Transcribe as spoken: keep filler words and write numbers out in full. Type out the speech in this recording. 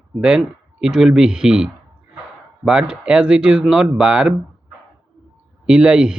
Then it will be he. But as it is not verb, ilayhi.